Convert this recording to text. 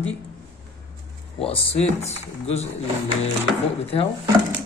وقصيت الجزء اللي فوق بتاعه.